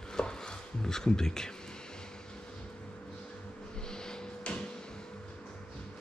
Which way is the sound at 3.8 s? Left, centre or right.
Centre.